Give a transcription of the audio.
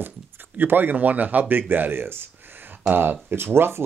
You're probably going to want to know how big that is. It's roughly